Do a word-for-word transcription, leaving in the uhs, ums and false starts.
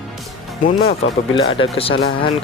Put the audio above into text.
Mohon maaf apabila ada kesalahan.